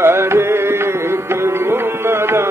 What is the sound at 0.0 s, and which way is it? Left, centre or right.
Music, right.